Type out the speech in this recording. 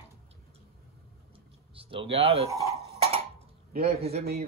Still got it. Yeah, because I mean,